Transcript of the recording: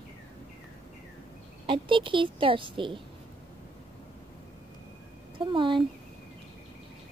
I think he's thirsty. Come on.